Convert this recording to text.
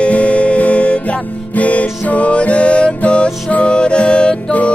E chorando, chorando.